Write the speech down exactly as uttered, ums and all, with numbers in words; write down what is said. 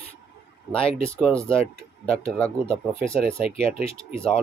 Nayak discovers that Doctor Raghu, the professor, a psychiatrist, is all.